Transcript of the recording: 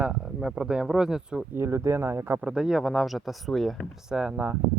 Ми продаємо в розницю, і людина, яка продає, вона вже тасує все на.